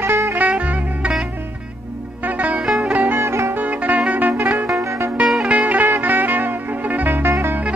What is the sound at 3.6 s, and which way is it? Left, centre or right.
Music, right.